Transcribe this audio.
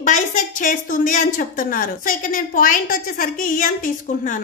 Bisect చేస్తుంది అని చెప్తున్నారు. సో ఇక్కడ నేను పాయింట్ వచ్చేసరికి ఈ అని తీసుకుంటున్నాను.